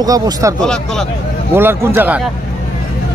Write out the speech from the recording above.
লগা পষ্টাৰটো? গলাৰ কোন জেগাত?